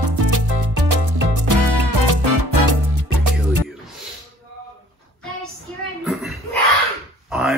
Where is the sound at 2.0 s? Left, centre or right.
Right.